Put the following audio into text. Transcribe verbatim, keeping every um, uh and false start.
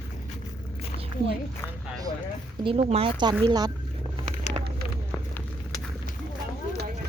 สวย อันนี้ลูกไม้อาจารย์วิรัต